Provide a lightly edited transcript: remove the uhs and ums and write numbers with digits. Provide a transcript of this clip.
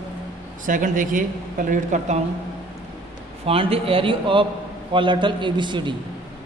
Second देखिए, पहले read करता हूँ। Find the area of quadrilateral ABCD।